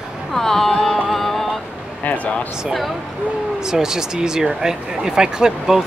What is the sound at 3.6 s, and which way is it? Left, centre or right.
Speech, centre.